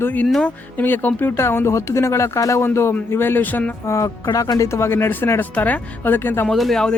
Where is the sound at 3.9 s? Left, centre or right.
Left.